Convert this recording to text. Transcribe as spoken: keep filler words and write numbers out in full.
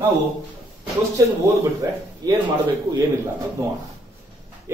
ನಾವು ಕ್ವಶನ್ ಓದ್ಬಿಟ್ರೆ ಏನ್ ಮಾಡಬೇಕು ಏನಿಲ್ಲ ಅನ್ನೋದು ನೋಡೋಣ.